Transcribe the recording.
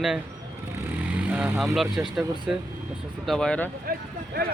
হামলার চেষ্টা করছে ভাইয়েরা।